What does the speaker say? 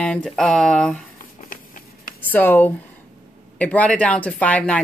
And so it brought it down to $5.99.